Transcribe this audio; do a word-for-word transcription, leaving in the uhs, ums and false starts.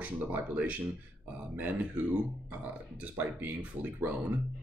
Of the population, uh, men who, uh, despite being fully grown,